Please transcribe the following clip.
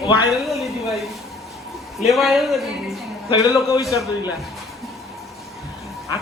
Viral झाली ती बाई, लय व्हायरल झाली ती. सगळे लोक विचारतो तिला.